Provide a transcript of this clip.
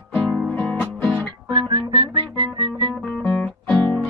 (no speech)